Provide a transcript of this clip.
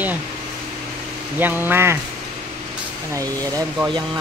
Văn Ma. Cái này để em coi Văn.